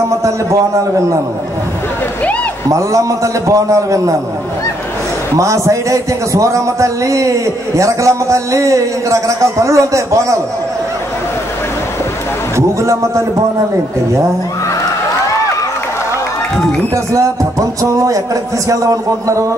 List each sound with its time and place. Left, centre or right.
2.7 s a man's voice: right
5.4 s a man's voice: right
12.5 s a man's voice: right
16.9 s a man's voice: right